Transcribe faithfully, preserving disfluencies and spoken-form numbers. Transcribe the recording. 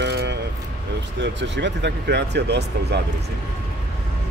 Što, ćeš imati takvih kreacija dosta u zadruzi?